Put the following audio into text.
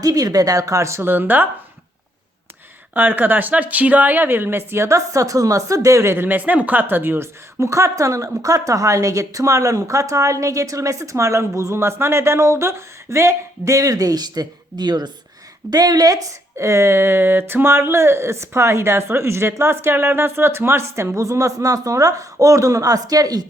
Bir bedel karşılığında arkadaşlar kiraya verilmesi ya da satılması, devredilmesine mukatta diyoruz. Mukatta haline, tımarların mukatta haline getirilmesi tımarların bozulmasına neden oldu ve devir değişti diyoruz. Devlet tımarlı sipahiden sonra, ücretli askerlerden sonra, tımar sistemi bozulmasından sonra ordunun asker